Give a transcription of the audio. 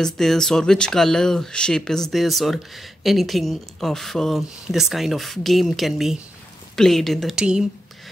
Is this, or which color shape is this, or anything of this kind of game can be played in the team.